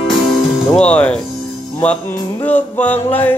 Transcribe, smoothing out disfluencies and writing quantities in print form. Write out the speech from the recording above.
Đúng rồi. Mặt nước vàng lay.